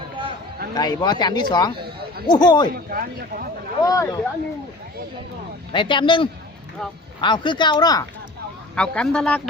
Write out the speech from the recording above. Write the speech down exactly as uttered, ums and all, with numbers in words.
ได้บอแต้มที่สองโอ้โหย ได้แต้มหนึ่ง เอาคือเก่าเนาะ เอากันทะลัก